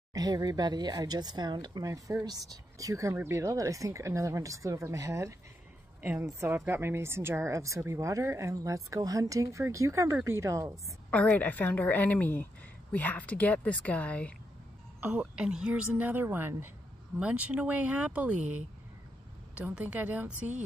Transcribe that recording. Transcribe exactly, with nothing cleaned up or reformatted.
Hey everybody, I just found my first cucumber beetle that I think another one just flew over my head. And so I've got my mason jar of soapy water and let's go hunting for cucumber beetles. All right, I found our enemy. We have to get this guy. Oh, and here's another one, munching away happily. Don't think I don't see you.